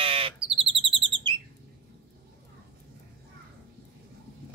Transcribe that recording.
(no speech)